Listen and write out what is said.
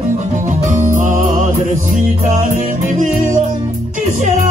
Madrecita de mi vida, quisiera.